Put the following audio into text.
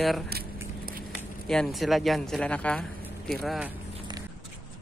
Yan, sila dyan, sila nakatira.